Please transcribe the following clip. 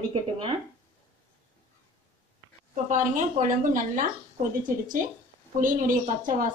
கொதிக்கட்டுங்க. இப்போ பாருங்க, குழம்பு நல்லா கொதிச்சிடுச்சு. புளியினுடைய பச்சை வாசனை.